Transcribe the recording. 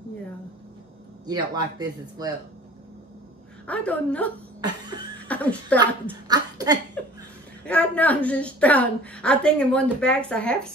Yeah. You don't like this as well? I don't know. I'm stunned. Right now I'm just stunned. I think in one of the bags I have.